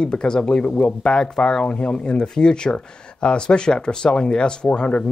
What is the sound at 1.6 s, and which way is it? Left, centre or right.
Speech, left.